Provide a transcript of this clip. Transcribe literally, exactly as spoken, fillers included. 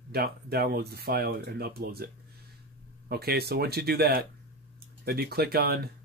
down downloads the file and uploads it. Okay, so once you do that, then you click on